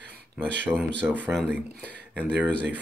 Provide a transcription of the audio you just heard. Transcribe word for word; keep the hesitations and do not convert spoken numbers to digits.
must show himself friendly, and there is a